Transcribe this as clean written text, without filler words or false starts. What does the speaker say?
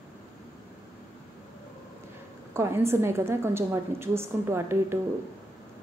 Coins ఉన్నాయి కదా, కొంచెం వాటిని చూసుకుంటూ అటు ఇటు.